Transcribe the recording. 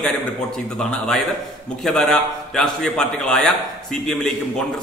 കാര്യം റിപ്പോർട്ട് ചെയ്തതാണ്. അതായത് മുഖ്യധാര രാഷ്ട്രീയ പാർട്ടികളായ CPM-ലേക്കും കോൺഗ്രസ്.